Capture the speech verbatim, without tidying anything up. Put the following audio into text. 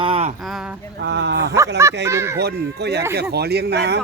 อ่า อ่าให้กำลังใจลุงพลก็อยากจะขอเลี้ยงน้ำ